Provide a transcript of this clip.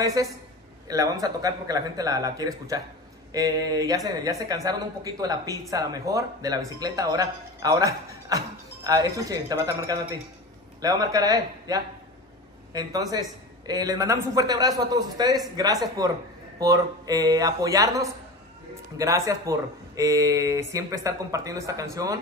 Veces la vamos a tocar porque la gente la quiere escuchar. Ya se cansaron un poquito de la pizza, a lo mejor, de la bicicleta. Ahora, Chuche, te va a estar marcando a ti. Le va a marcar a él, ya. Entonces, les mandamos un fuerte abrazo a todos ustedes. Gracias por apoyarnos. Gracias por siempre estar compartiendo esta canción.